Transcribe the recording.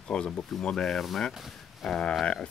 Cosa un po' più moderna, al